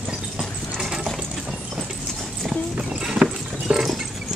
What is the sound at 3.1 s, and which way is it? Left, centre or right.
Clip-clop, centre.